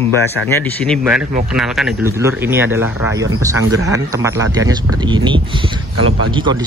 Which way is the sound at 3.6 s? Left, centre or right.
Right.